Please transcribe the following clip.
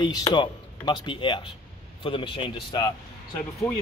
Stop must be out for the machine to start. So before you